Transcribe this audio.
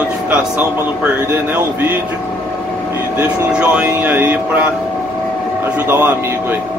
Notificação para não perder nenhum vídeo e deixa um joinha aí para ajudar o amigo aí.